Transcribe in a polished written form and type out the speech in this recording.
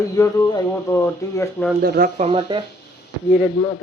ગયો છું, આવ્યો તો ટીવીએસના અંદર રાખવા માટે ગેરેજમાં.